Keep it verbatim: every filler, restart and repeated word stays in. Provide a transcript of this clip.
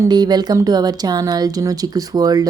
అండి, welcome to our channel Junu Chikku's world.